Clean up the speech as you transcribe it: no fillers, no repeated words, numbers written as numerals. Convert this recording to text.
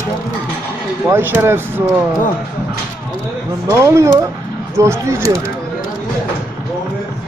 Vay şerefsiz o. Lan ne oluyor? Coştu iyice.